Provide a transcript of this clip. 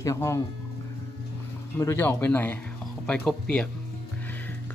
ที่ห้อง ไม่รู้จะออกไปไหน ออกไปก็เปียก